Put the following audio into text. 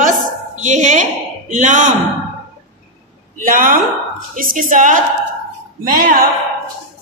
पास ये है लाम। लाम, इसके साथ मैं अब।